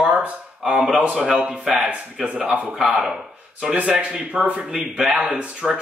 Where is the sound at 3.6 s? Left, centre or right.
Centre.